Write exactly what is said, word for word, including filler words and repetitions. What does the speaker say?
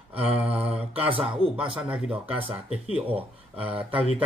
အာကာစာဥဘာစနာကီတော့ကာစာတဟီအောအာတာဂီ။